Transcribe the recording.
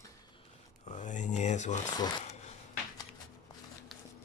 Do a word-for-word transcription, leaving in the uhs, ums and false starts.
Oj, nie jest łatwo.